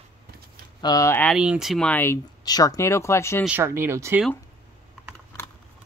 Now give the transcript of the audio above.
Adding to my Sharknado collection, Sharknado 2.